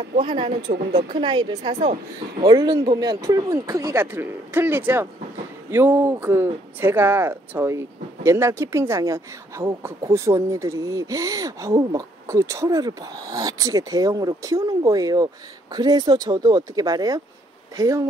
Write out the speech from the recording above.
샀고 하나는 조금 더 큰 아이를 사서 얼른 보면 풀분 크기가 틀리죠. 요 그 제가 저희 옛날 키핑장에 아우 그 고수 언니들이 아우 막 그 철화를 멋지게 대형으로 키우는 거예요. 그래서 저도 어떻게 말해요? 대형.